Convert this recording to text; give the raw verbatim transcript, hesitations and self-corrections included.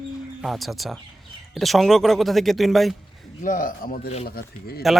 আচ্ছা আচ্ছা, এটা সংগ্রহ করা কোথা থেকে তুহিন ভাই? এগুলা আমাদের এলাকা থেকে।